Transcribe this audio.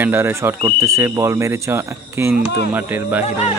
ডিফেন্ডারে shot করতেছে, বল মেরেছে কিন্তু মাঠের বাহিরে।